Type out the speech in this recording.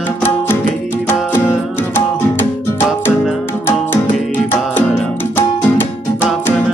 Namo Kevalam Papa Namo Kevalam Papa.